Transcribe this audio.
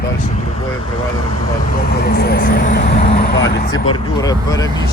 Далі трубою проведено туди до пилососа. Далі ці бордюри переміщені.